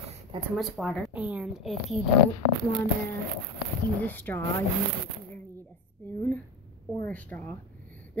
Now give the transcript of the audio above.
That's how much water. And if you don't want to use a straw, you either need a spoon or a straw. The